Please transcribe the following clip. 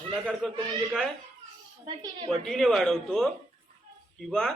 गुणाकार करतो म्हणजे काय? पटीने वाढवतो किंवा.